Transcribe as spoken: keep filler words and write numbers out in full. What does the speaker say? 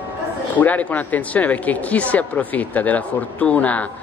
Curare con attenzione, perché chi si approfitta della fortuna.